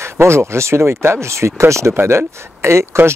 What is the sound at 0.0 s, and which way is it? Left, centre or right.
Speech, right.